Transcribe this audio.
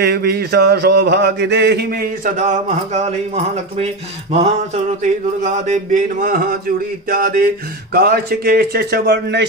देवी स सौभाग्य देहि मे सदा महाकाली महालक्ष्मी महासरस्वती दुर्गा देव्यै नमः। चूड़ी इत्यादि काशिकेश वर्ण।